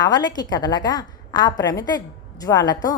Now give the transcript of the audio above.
ఆవలికి కదలగా ఆ ప్రమిద జ్వాలతో.